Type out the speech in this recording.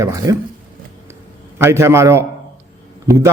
ပါတယ်။အဲ့ဒီထဲမှာတော့လူသ